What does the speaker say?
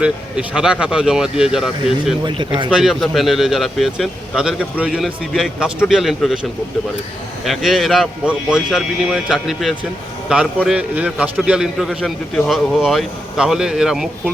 এই সাদা খাতা জমা দিয়ে যারা পেয়েছেন, expiry of the প্যানেলে যারা পেয়েছেন, তাদেরকে প্রয়োজনে CBI custodial interrogation করতে পারে। একে এরা পয়সার বিনিময়ে চাকরি পেয়েছেন, তারপরে এদের কাস্টোডিয়াল ইন্টারোগেশন যদি হয় তাহলে এরা মুখ খুলতে।